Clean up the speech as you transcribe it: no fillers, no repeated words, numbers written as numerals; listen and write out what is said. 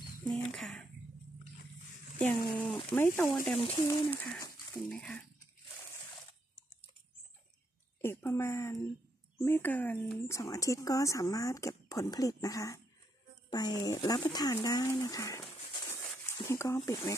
เนี่ยค่ะ ยังไม่โตเต็มที่นะคะ เห็นไหมคะ อีกประมาณ ไม่เกิน2 อาทิตย์ก็สามารถเก็บผลผลิตนะคะ ไปรับประทานได้นะคะ นี่ก็ปิดไว้